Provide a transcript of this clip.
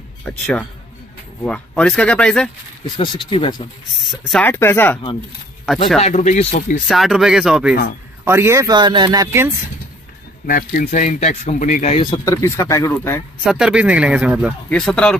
अच्छा वाह। और इसका क्या प्राइस है? इसका 60 पैसा। 60 पैसा? हाँ जी। अच्छा, 60 रुपए की 100 पीस। 60 रुपए के 100 पीस। हाँ। और ये नैपकिन्स? नैपकिन्स है इंटेक्स कंपनी का, ये 70 पीस का पैकेट होता है। 70 पीस निकलेंगे इसमें मतलब। ये 17।